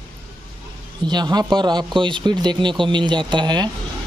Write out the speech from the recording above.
यहाँ पर आपको स्पीड देखने को मिल जाता है।